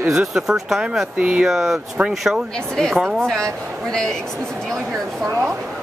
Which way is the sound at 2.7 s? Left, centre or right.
Centre.